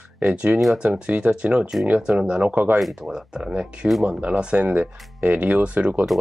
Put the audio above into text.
12月の1日の12月の7日帰りとかだったらね、9万7000円で利用することが